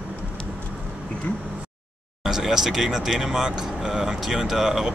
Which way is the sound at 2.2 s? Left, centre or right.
Centre.